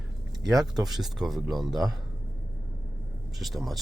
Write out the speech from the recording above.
Jak to wszystko wygląda? Przecież to ma